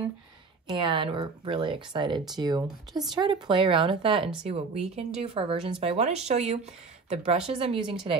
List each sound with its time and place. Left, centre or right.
0.7 s speech: centre